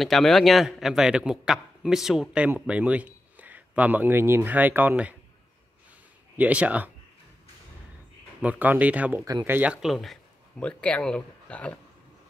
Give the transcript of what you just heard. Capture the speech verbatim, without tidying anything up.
Chào mấy bác nha, em về được một cặp Mitsu T một bảy mươi. Và mọi người nhìn hai con này, dễ sợ. Một con đi theo bộ cần kayak luôn này, mới keng luôn, đã lắm.